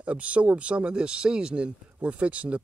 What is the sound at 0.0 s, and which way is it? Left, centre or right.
Speech, right.